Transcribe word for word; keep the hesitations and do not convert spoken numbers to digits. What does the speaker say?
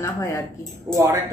হয় আর কি। ও আরেকটা।